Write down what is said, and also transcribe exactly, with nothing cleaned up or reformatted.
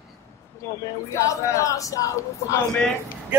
Come on, man. We outside. Come on, man. Get